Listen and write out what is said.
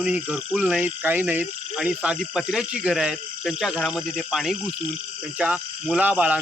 घरकुल नाहीत, काही नाहीत आणि साधी पत्र्याची घरं आहेत. त्यांच्या घरामध्ये ते पाणी घुसून त्यांच्या मुलाबाळांचं.